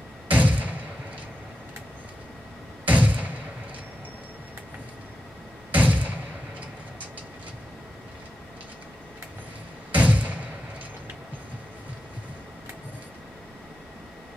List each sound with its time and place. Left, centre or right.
0.3 s thump: right
2.9 s thump: right
5.7 s thump: right
9.9 s thump: right